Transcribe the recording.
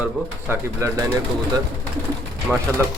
পারবো। সাকিব ব্লাড লাইনের কবুতর, মাশাআল্লাহ।